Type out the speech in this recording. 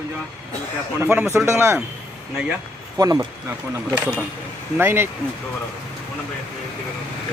Phone number சொல்லட்டுங்களா? என்ன ஐயா? Phone number. நான் ஃபோன் நம்பர் சொல்கிறேன். 98. Phone number.